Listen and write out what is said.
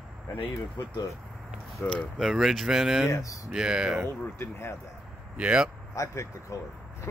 And they even put the ridge vent in? Yes. Yeah. The old roof didn't have that. Yep. I picked the color.